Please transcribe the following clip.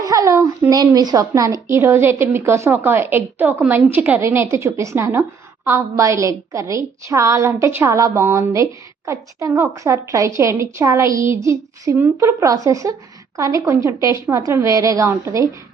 Hello, నేను మీ స్వప్నాని. ఈరోజైతే మీకోసం ఒక ఎగ్తో ఒక మంచి కర్రీని అయితే చూపిస్తున్నాను. Half boil egg curry చాలా అంటే చాలా బాగుంది. ఖచ్చితంగా ఒకసారి ట్రై చేయండి. చాలా easy simple process, కానీ కొంచెం టేస్ట్ మాత్రం వేరేగా ఉంటుంది.